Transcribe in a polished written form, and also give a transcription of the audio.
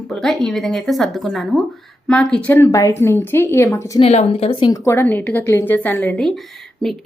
సింపుల్గా ఈ విధంగా అయితే సర్దుకున్నాను. మా కిచెన్ బయట నుంచి మా కిచెన్ ఇలా ఉంది కదా, సింక్ కూడా నీట్గా క్లీన్ చేశానులేండి. మీకు.